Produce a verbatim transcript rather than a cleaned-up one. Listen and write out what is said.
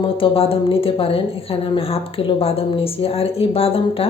মতো বাদাম নিতে পারেন। এখানে আমি হাফ কিলো বাদাম নিয়েছি। আর এই বাদামটা